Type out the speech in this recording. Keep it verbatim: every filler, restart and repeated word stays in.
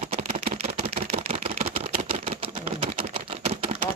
Ừ.